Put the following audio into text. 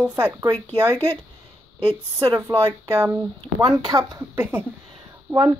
Full-fat Greek yogurt. It's sort of like one cup. One